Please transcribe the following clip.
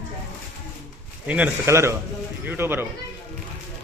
ಹೆಂಗ ಅನಿಸ್ತು colour? YouTuber.